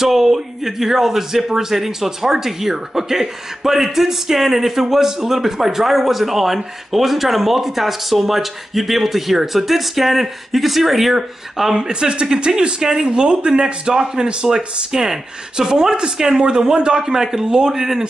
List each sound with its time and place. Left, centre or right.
0.0 s speech: centre
11.9 s a man's voice: right
14.9 s a man's voice: centre